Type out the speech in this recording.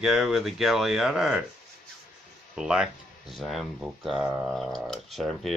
Go with the Galliano Black Sambuca Champion.